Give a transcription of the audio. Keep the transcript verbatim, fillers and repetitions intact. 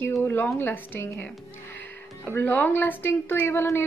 कि वो long lasting है। अब लॉन्ग लास्टिंग तो ये वाला नेल।